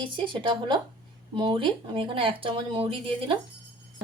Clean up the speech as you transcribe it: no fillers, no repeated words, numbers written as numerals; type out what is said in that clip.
দিচ্ছি, সেটা হলো মৌরি। আমি এখানে 1 চামচ মৌরি দিয়ে দিলাম।